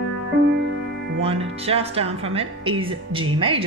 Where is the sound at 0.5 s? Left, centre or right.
Right.